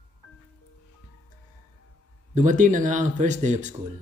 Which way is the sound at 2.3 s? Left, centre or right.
Right.